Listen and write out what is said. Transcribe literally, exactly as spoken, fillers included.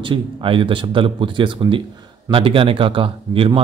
ఐదు దశాబ్దాలు పూర్తి చేసుకుంది. నటిగానే కాక నిర్మాత.